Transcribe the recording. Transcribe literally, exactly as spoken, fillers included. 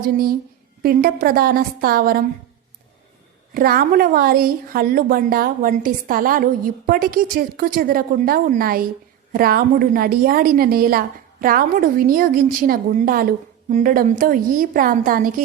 రాజుని పిండ ప్రధాన స్థావరం, రాముల వారి హల్లుబండ వంటి స్థలాలు ఇప్పటికీ చెక్కు చెదరకుండా ఉన్నాయి. రాముడు నడియాడిన నేల, రాముడు వినియోగించిన గుండాలు ఉండడంతో ఈ ప్రాంతానికి.